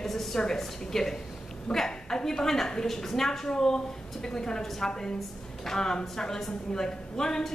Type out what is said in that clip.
Is a service to be given. Okay, I can get behind that. Leadership is natural, typically kind of just happens. It's not really something you like learn to